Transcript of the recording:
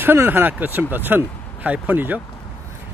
천을 하나 껐습니다. 천 하이픈이죠.